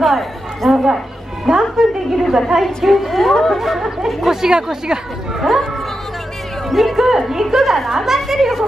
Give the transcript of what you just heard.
い長い。何分できるか耐久。腰が。肉が余ってるよ。